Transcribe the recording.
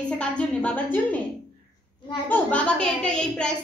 কার জন্যে? বাবার জন্যে? ও বাবাকে এটা এই প্রাইস।